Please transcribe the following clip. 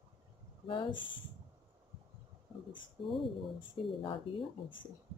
बस अब इसको यहाँ से मिला दिया ऐसे।